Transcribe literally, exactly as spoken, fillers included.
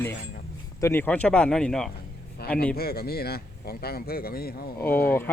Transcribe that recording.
นี่ ตัวนี้ของชาวบ้านเนาะนี่เนาะ อันนี้ อำเภอก็มีนะของต่างอำเภอก็มีเฮา โอ้